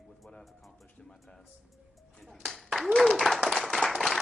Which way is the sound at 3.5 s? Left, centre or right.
Centre.